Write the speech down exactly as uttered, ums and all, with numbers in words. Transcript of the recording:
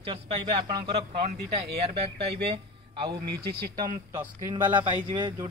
Features ପାଇବେ ଆପଣଙ୍କର front ଦୁଇଟା ଏୟାର ବ୍ୟାଗ୍ ପାଇବେ ଆଉ music system touch screen ବାଲା ପାଇଯିବେ। ଯୋଉଟା।